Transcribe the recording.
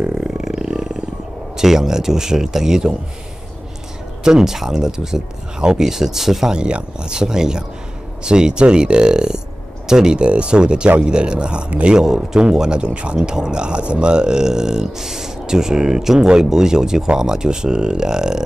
这样的，就是等于一种正常的，就是好比是吃饭一样啊，吃饭一样。所以这里的受的教育的人呢，哈，没有中国那种传统的哈，什么就是中国不是有句话嘛，就是。